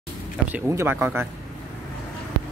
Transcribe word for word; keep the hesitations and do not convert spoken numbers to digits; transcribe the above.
Đâu sẽ uống cho ba coi coi.